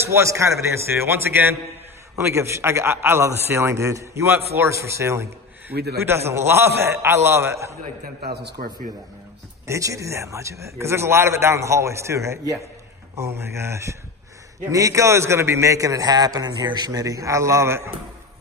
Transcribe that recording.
Was kind of a dance studio. Once again, let me give, I love the ceiling, dude. You want floors for ceiling. We did like Who doesn't love it? I love it. We did like 10,000 square feet of that, man. Did you do that much of it? Because there's a lot of it down in the hallways too, right? Yeah. Oh my gosh. Yeah, Nico is going to be making it happen in here, Schmitty. I love it.